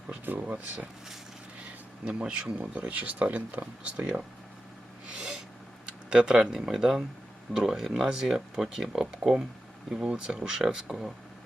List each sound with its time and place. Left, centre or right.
0.3 s speech: right
2.0 s speech: centre
3.6 s speech: centre
5.1 s a sound: centre
5.8 s speech: right